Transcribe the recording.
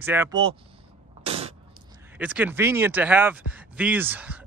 Example, it's convenient to have these